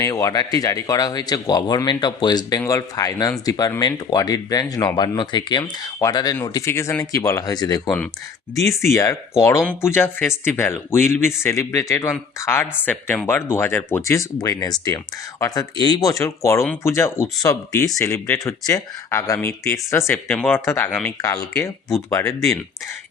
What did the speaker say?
এই অর্ডারটি জারি করা হয়েছে Government of West Bengal Finance Department, Audit Branch, Nabanna থেকে। অর্ডারের নোটিফিকেশানে কি বলা হয়েছে দেখুন। This year Karam Puja festival will be celebrated on 3rd September 2025, Wednesday. অর্থাৎ এই বছর করম পূজা উৎসবটি সেলিব্রেট হচ্ছে আগামী 3রা সেপ্টেম্বর, অর্থাৎ আগামী কালকে বুধবারের দিন।